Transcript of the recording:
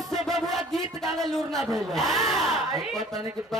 से बबुआ गीत गावे लूर ना भइल। पता नहीं कि।